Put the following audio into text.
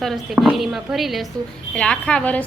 સરસથી બરણીમાં ભરી લેશું, એટલે આખા વર્ષ.